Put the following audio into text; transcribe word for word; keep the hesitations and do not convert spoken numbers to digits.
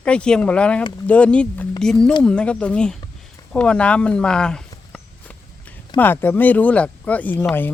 ใกล้เคียงหมดแล้วนะครับ เดินนี้ดินนุ่มนะครับตรงนี้ เพราะว่าน้ำมันมา มากแต่ไม่รู้แหละก็อีกหน่อย